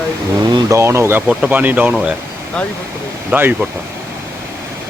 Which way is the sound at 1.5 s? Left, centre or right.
Right.